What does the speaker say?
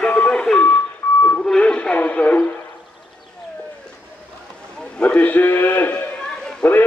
Gaat de bocht in. Het wordt wel heel spannend zo. Maar het is van